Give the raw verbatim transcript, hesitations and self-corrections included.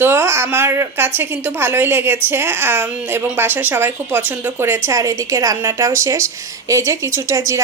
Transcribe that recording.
তো আমার কাছে কিন্তু ভালোই লেগেছে এবং বাসার সবাই খুব পছন্দ করেছে। আর এদিকে রান্নাটাও শেষ। এই যে কিছুটা জিরা।